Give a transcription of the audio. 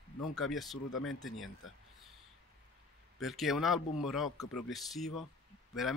Non capì assolutamente niente, perché è un album rock progressivo veramente.